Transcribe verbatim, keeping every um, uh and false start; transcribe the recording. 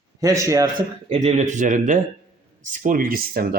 Her şey artık E-Devlet üzerinde, spor bilgi sistemi.